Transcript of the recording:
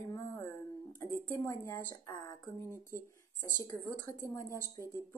Des témoignages à communiquer. Sachez que votre témoignage peut aider